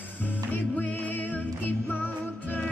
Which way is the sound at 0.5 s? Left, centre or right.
Left.